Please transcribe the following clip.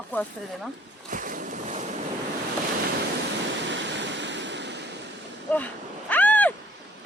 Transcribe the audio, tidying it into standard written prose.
갖고 왔어야 되나? 와, 아!